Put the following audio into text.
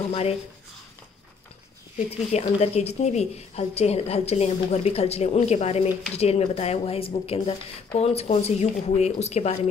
हमारे पृथ्वी के अंदर के जितनी भी हलचलें हैं, भूगर्भिक हलचलें, उनके बारे में डिटेल में बताया हुआ है इस बुक के अंदर। कौन से कौन से युग हुए उसके बारे में।